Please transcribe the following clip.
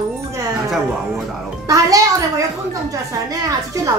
嘅。真係會嘔啊，大佬！但係咧，我哋為咗觀眾着想咧，下次出榴